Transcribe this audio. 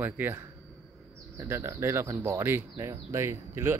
Ngoài kia. Đây là phần bỏ đi. Đấy, đây cái lượn.